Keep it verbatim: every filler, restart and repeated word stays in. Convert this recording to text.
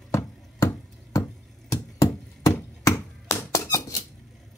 (no speech)